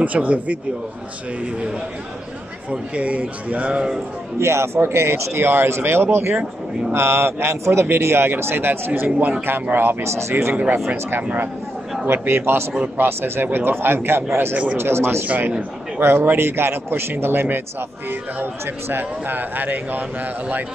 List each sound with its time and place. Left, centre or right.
0.0 s a man's voice: right
4.4 s speech: right
10.0 s speech: right
12.1 s speech: right
12.8 s speech: right
15.2 s speech: right
16.0 s speech: right